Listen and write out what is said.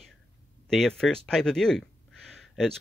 Their first pay-per-view. It's